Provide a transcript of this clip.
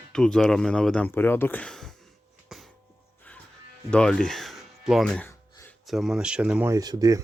Тут зараз ми наведемо порядок. Далі плани. Це в мене ще немає сюди.